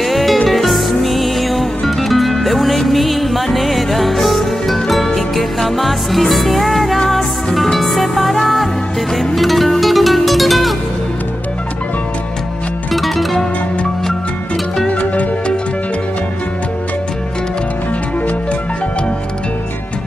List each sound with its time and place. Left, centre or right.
0.0 s music: centre
12.9 s music: centre
14.9 s music: left